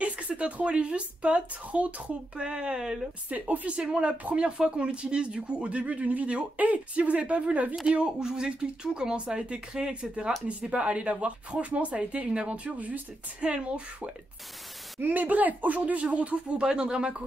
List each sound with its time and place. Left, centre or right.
0.0 s a woman's voice: right
2.4 s speech: right
3.3 s a woman's voice: right
3.7 s a woman's voice: right
8.0 s a woman's voice: centre; by 13.0 s right
13.4 s speech: right
15.0 s a woman's voice: right